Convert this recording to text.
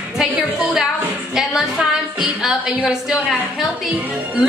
Take your food out at lunchtime, eat up, and you're gonna still have healthy,